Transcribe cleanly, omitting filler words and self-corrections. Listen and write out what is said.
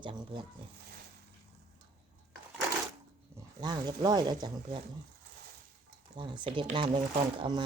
จ้ะเพื่อนๆ นี่ ล้างเรียบร้อยแล้วจ้ะเพื่อนๆ ล้างสะเด็ดน้ำแล้วแม่พรก็เอามา